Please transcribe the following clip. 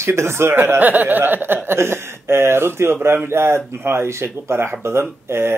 Soo xiraatay. Runtii waa barnaamij aad muxuu ahay sheeg u qaraax badan.